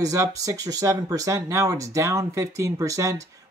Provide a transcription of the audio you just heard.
Is up 6 or 7%. Now it's down 15%.